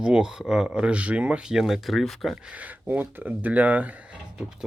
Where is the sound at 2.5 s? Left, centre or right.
Right.